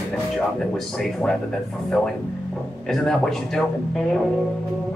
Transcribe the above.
In a job that was safe rather than fulfilling. Isn't that what you do?